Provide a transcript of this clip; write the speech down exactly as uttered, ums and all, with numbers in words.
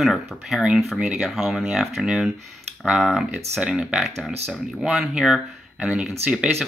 Or preparing for me to get home in the afternoon. Um, it's setting it back down to seventy-one here, and then you can see it basically